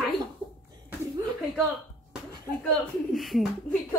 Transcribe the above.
Wake up. Wake up. Wake up.